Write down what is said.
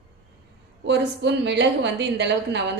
ஒரு ஸ்பூன் மிளகு வந்து இந்த அளவுக்கு நான் வந்து